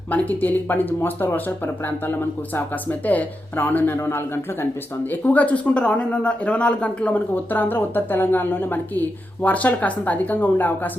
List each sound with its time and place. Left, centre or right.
0.1 s a man's voice: left
5.1 s speech: centre